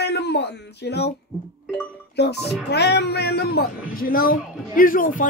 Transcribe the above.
Random buttons, you know? Just spam random buttons, you know? Yeah. Usual fun.